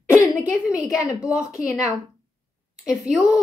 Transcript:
They're giving me, again, a block here now. If you're